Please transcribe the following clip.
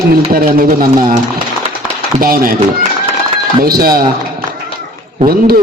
ನಿಲ್ತಾರೆ ಅನ್ನೋದು ನನ್ನ ಭಾವನೆಗಳು. ಬಹುಶಃ ಒಂದು.